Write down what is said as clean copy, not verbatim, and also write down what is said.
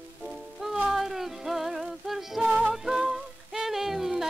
Varför försaka en enda?